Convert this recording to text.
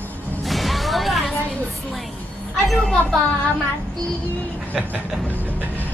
An ally has been slain. Aduh, Papa mati.